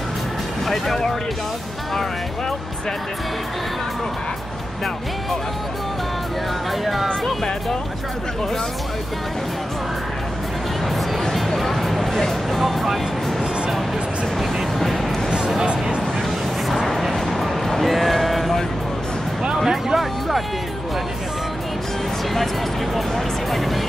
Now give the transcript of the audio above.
I know already a dog. All right, well, send it. Wait, did you not go back? No. Oh, that's fine. Yeah, it's not bad though. I tried to let go. I couldn't let go. Yeah, they're called Prime Spaces, so they're specifically made for video games. So this is literally Yeah. Not even close. Well, you got damn close. I did get damn close. So am I supposed to do one more to see if I can beat